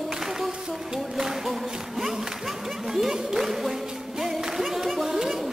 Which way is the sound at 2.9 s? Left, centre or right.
Centre.